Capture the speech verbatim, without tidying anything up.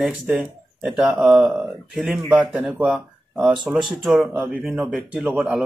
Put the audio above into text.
Next day এটা film বা তেনেকুৱা চলচ্চিত্ৰৰ বিভিন্ন ব্যক্তিৰ লগত আলোচনা।